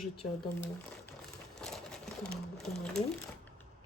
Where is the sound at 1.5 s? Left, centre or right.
Centre.